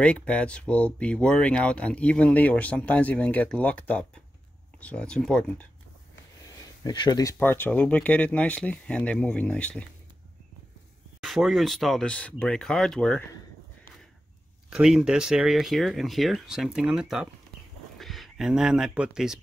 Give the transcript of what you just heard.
Brake pads will be wearing out unevenly or sometimes even get locked up. So that's important. Make sure these parts are lubricated nicely and they're moving nicely. Before you install this brake hardware, clean this area here and here, same thing on the top. And then I put these